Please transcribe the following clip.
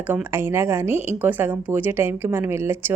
సగం అయినా కానీ ఇంకో సగం పూజ టైంకి మనం వెళ్ళొచ్చు.